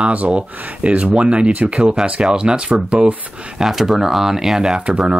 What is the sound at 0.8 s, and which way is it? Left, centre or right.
Speech, right.